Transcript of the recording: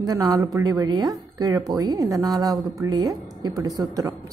இந்த 4 புள்ளி வழியாக கீழே போய் இந்த 4வது புள்ளியை இப்படி சுற்றுறோம்.